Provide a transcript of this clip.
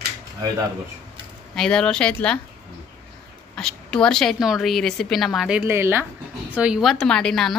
5-6 ವರ್ಷ. 5-6 ವರ್ಷ ಆಯ್ತಲ್ಲ? ಅಷ್ಟು ವರ್ಷ ಆಯ್ತು ನೋಡ್ರಿ ಈ ರೆಸಿಪಿನ ಮಾಡಿರಲೇ ಇಲ್ಲ. ಸೊ ಇವತ್ತು ಮಾಡಿ ನಾನು.